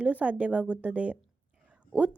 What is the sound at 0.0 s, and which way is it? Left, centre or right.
A woman's voice, right.